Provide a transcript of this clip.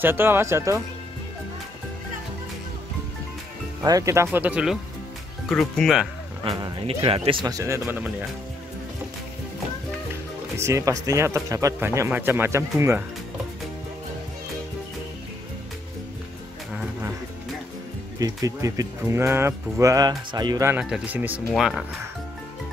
Jatuh, awas jatuh. Ayo kita foto dulu. Grup bunga. Nah, ini gratis maksudnya teman-teman ya. Di sini pastinya terdapat banyak macam-macam bunga. Nah, bibit-bibit bunga, buah, sayuran ada di sini semua.